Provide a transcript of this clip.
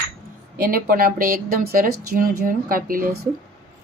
એને પણ આપણે એકદમ સરસ ઝીણું ઝીણું કાપી લેશું.